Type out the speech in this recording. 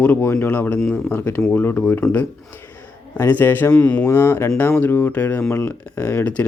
100 പോയിൻറ്റോളം അവിടെ നിന്ന് മാർക്കറ്റ് മുകളിലോട്ട് പോയിട്ടുണ്ട്. അതിനുശേഷം രണ്ടാമതൊരു ട്രേഡ് നമ്മൾ എടുത്തിരുന്നു.